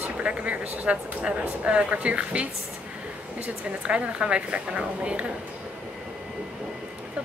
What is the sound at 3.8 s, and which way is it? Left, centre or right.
Speech, centre.